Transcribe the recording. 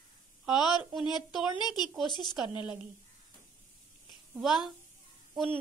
और उन्हें तोड़ने की कोशिश करने लगी। वह उन